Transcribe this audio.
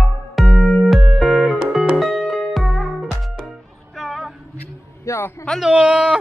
Ja, hallo!